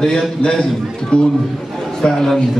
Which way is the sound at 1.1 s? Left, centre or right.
Left.